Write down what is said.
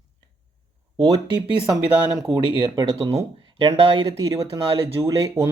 OTP സംവിധാനം കൂടി ഏർപ്പെടുത്തുന്നു. 2024 July 1.